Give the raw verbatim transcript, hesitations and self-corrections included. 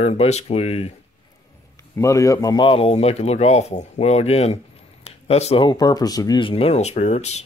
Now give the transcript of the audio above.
And basically muddy up my model and make it look awful. Well, again, that's the whole purpose of using mineral spirits.